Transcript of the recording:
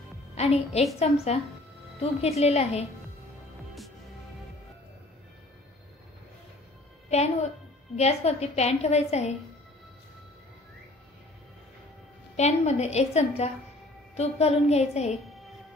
आणि 1 चमचा तूप घेतलेला आहे. गॅसवरती पॅन ठेवायचा आहे. पॅनमध्ये 1 चमचा तूप घालून घ्यायचं आहे.